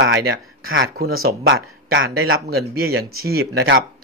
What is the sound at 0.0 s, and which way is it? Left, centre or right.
A man's voice, right.